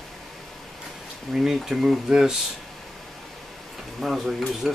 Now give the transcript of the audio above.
We need to move this. Might as well use this.